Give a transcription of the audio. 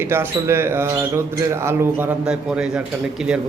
এটা আসলে রৌদ্রের আলো বারান্দায় পড়ে, যার কারণে ক্লিয়ার।